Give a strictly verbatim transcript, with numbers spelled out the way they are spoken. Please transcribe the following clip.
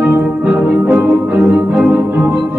(no speech)